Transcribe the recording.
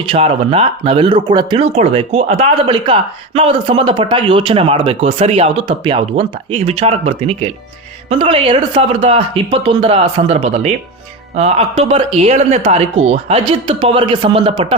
ವಿಚಾರವನ್ನ ನಾವೆಲ್ಲರೂ ಕೂಡ ತಿಳಿದುಕೊಳ್ಬೇಕು. ಅದಾದ ಬಳಿಕ ನಾವು ಅದಕ್ಕೆ ಸಂಬಂಧಪಟ್ಟಾಗ ಯೋಚನೆ ಮಾಡಬೇಕು, ಸರಿ ಯಾವುದು ತಪ್ಪು ಯಾವುದು ಅಂತ. ಈಗ ವಿಚಾರಕ್ಕೆ ಬರ್ತೀನಿ ಕೇಳಿ ಬಂಧುಗಳೇ. 2021ರ ಸಂದರ್ಭದಲ್ಲಿ ಅಕ್ಟೋಬರ್ 7ನೇ ತಾರೀಕು ಅಜಿತ್ ಪವಾರ್ಗೆ ಸಂಬಂಧಪಟ್ಟ